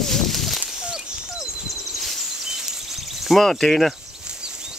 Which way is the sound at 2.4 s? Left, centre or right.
Centre.